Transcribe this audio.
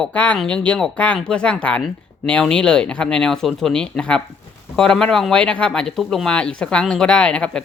อกข้างเยื้องๆออกข้างเพื่อสร้างฐานแนวนี้เลยนะครับ ในแนวโซนนี้นะครับก็ระมัดระวังไว้นะครับ อาจจะทุบลงมาอีกสักครั้งหนึ่งก็ได้นะครับแต่